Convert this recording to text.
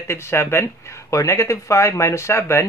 7, or negative 5 minus 7.